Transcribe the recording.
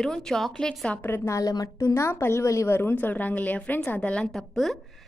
வெறும் சாக்லேட் சாப்பிட்றதுனால மட்டும்தான் பல்வலி வரும்னு சொல்கிறாங்க இல்லையா ஃப்ரெண்ட்ஸ், அதெல்லாம் தப்பு.